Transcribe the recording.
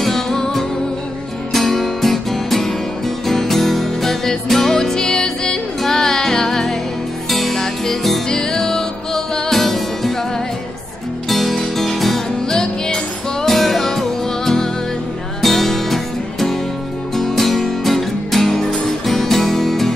Alone. But there's no tears in my eyes. Life is still full of surprise. I'm looking for a one night stand.